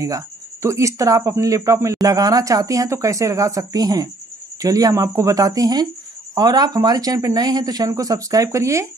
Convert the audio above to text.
तो इस तरह आप अपने लैपटॉप में लगाना चाहते हैं तो कैसे लगा सकते हैं, चलिए हम आपको बताते हैं। और आप हमारे चैनल पर नए हैं तो चैनल को सब्सक्राइब करिए।